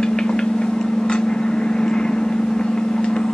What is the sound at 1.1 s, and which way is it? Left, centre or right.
Vehicle, left.